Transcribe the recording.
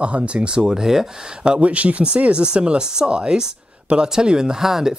A hunting sword here, which you can see is a similar size, but I tell you in the hand it